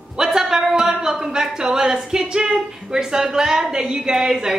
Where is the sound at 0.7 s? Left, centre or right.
Centre.